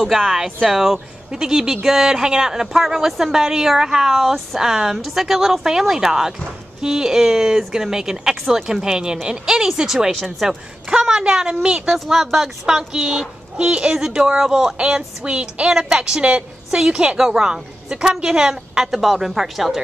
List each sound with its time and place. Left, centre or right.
0.3 s speech: centre
10.9 s a woman's voice: centre
13.9 s a woman's voice: centre